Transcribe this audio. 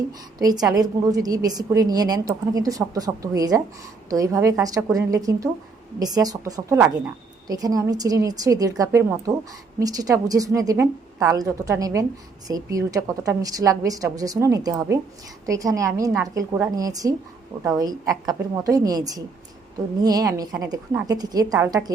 তো এই চালের গুঁড়ো যদি বেশি করে নিয়ে নেন তখন কিন্তু শক্ত শক্ত হয়ে যায়। তো এইভাবে কাজটা করে নিলে কিন্তু বেশি আর শক্ত শক্ত লাগে না। তো এখানে আমি চিনি নিচ্ছি ওই 1.5 কাপের মতো। মিষ্টিটা বুঝে শুনে দেবেন, তাল যতটা নেবেন সেই পিউরিটা কতটা মিষ্টি লাগবে সেটা বুঝে শুনে নিতে হবে। তো এখানে আমি নারকেল কোড়া নিয়েছি, ওটা ওই 1 কাপের মতোই নিয়েছি। তো নিয়ে আমি এখানে দেখুন আগে থেকে তালটাকে